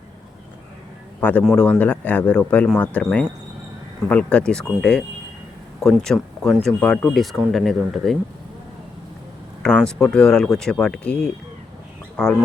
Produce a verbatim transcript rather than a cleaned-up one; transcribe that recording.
పదమూడు వందల యాభై రూపాయలు మాత్రమే. బల్క్గా తీసుకుంటే కొంచెం కొంచెం పాటు డిస్కౌంట్ అనేది ఉంటుంది. ట్రాన్స్పోర్ట్ వివరాలకు వచ్చేపాటికి ఆల్మోస్ట్.